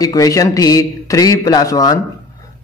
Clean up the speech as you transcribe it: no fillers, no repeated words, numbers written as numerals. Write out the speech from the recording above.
Equation थी 3 + 1।